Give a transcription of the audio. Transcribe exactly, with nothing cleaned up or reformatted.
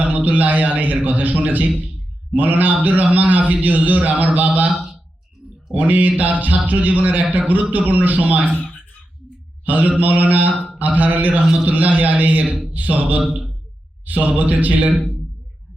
রহমতুল্লাহ আলাইহের কথা শুনেছি। মৌলানা আব্দুর রহমান হাফিজি হুজুর আমার বাবা, উনি তার ছাত্র জীবনের একটা গুরুত্বপূর্ণ সময় হজরত মৌলানা আতহার আলী রহমতুল্লাহ আলাইহের সহবত সহবতে ছিলেন।